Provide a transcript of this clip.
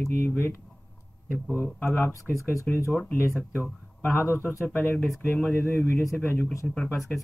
कि वेट देखो, अब आप इसका स्क्रीनशॉट ले सकते हो। और हाँ दोस्तों, उससे पहले एक डिस्क्लेमर दे दूँ, ये वीडियो सिर्फ एजुकेशन पर्पज़ के।